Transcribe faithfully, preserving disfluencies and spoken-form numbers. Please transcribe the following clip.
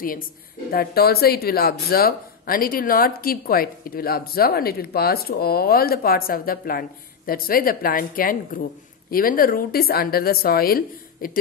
That also it will absorb and it will not keep quiet. It will absorb and it will pass to all the parts of the plant. That's why the plant can grow. Even the root is under the soil, it